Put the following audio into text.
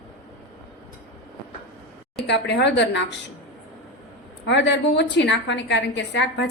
આપણે હળદર નાખશું. હળદર બહુ ઓછી નાખવાની, કારણ કે શાકભાજી.